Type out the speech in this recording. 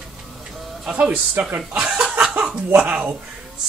I thought we was stuck on... Wow.